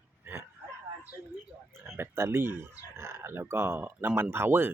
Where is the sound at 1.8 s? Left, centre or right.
Right.